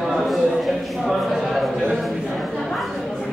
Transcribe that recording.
150.